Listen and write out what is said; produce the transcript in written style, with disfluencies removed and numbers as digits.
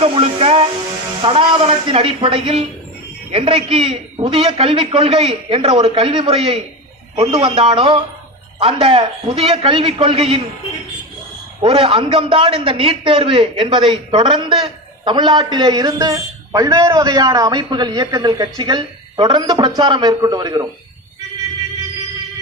முழுக்க சனாதனத்தின் அடிப்படையில் என்றைக்கு புதிய கல்விக் கொள்கை என்ற ஒரு கல்வி முறையை கொண்டு வந்தானோ அந்த புதிய கல்விக் கொள்கையின் ஒரு அங்கம்தான் இந்த நீட் தேர்வு என்பதை தொடர்ந்து தமிழ்நாட்டிலே இருந்து பல்வேறு வகையான அமைப்புகள், இயக்கங்கள், கட்சிகள் தொடர்ந்து பிரச்சாரம் மேற்கொண்டு வருகிறோம்.